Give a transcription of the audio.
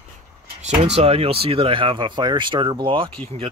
So inside you'll see that I have a fire starter block. You can get